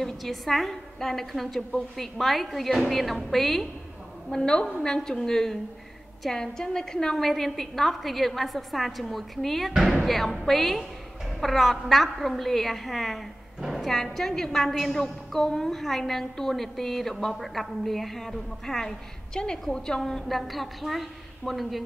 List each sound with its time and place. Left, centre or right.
0.0 s a woman's voice: centre
4.3 s a woman's voice: centre